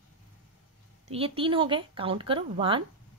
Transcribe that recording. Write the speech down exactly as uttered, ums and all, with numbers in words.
तो ये तीन हो गए, काउंट करो, वन।